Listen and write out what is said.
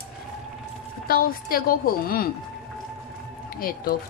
蓋をして5分、